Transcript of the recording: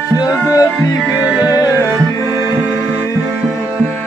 Sözü görelim.